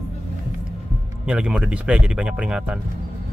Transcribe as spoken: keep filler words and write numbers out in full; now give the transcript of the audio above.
Ini lagi mode display, jadi banyak peringatan.